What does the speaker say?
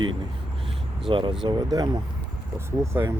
Зараз заведемо, послухаємо.